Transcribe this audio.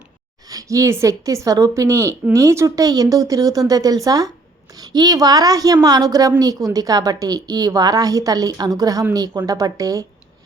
ఈ శక్తి స్వరూపిణి నీ చుట్టే ఎందుకు తిరుగుతుందో తెలుసా? ఈ వారాహి అమ్మ అనుగ్రహం నీకు ఉంది కాబట్టి, ఈ వారాహి తల్లి అనుగ్రహం నీకుండబట్టే.